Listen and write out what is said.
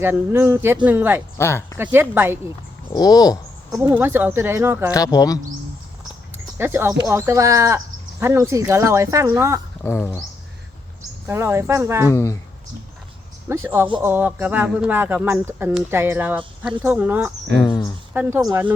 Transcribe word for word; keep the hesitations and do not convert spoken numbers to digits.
กันหนึ่งเจ็ดหนึ่งไว้ อ่า ก็เจ็ดใบอีก โอ้ ก็บ่ฮู้มันสิออกตัวใดเนาะก็ ครับผม แล้วสิออกบ่ออกแต่ว่าพันน้องสี่ก็เล่าให้ฟังเนาะ เออ ก็เล่าให้ฟังว่า อืม มันสิออกบ่ออกก็ว่าเพิ่นว่ากับมันอันใจเราพันธงเนาะ อืม พันธงว่า